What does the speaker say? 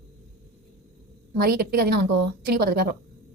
మరీ గట్టిగా తినామనుకో చినిగిపోతుంది పేపర్.